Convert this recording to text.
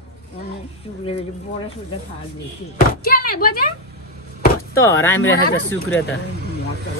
अनि सुक्रे बडा सुद्धा फालिदिएछु। केलाई बजे? कस्तो हरामी रहेछ सुक्रे त।